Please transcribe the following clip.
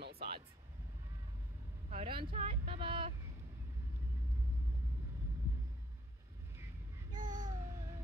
All sides. Hold on tight, Bubba.